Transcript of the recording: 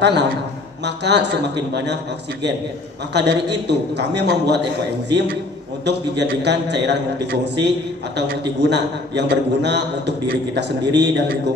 Tanam, maka semakin banyak oksigen. Maka dari itu kami membuat ekoenzim untuk dijadikan cairan multifungsi atau multiguna yang berguna untuk diri kita sendiri dan lingkungan.